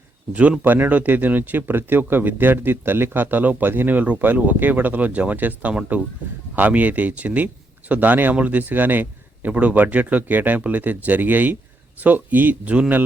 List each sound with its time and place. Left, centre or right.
0.6 s speech: right